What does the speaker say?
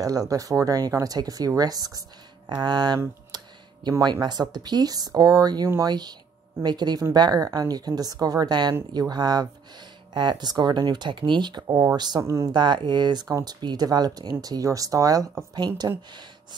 A little bit further, and you're going to take a few risks. You might mess up the piece, or you might make it even better, and you can discover then you have discovered a new technique or something that is going to be developed into your style of painting.